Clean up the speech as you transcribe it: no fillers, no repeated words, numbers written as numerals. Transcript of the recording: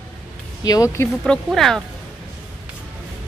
E eu aqui vou procurar, ó.